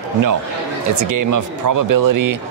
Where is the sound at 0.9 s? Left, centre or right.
Right.